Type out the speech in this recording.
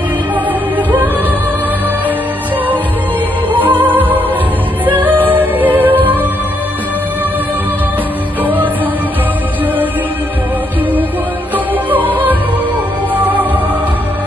我曾望着云朵，独过独过独。